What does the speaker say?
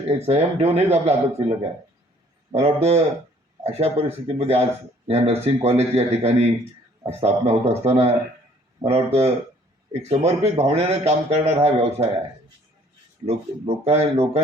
संयम ठेवणं हेच आपल्या हातात शिल्लक आहे. मला वाटतं अशा परिस्थितीमध्ये आज या नर्सिंग कॉलेज या ठिकाणी स्थापना होत असताना मला वाटतं एक समर्पित भावनेनं काम करणारा हा व्यवसाय आहे. लोकां.